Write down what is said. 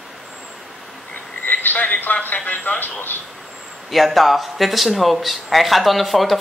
Ik zei, ik laat geen details los. Ja, dag. Dit is een hoax. Hij gaat dan een foto.